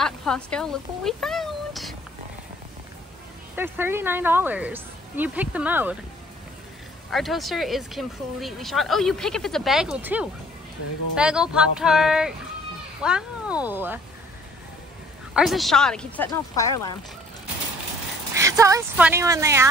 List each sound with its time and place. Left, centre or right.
0.0 s a sound: centre
3.5 s speech: centre
7.1 s speech: centre
15.3 s speech: centre
18.3 s speech: centre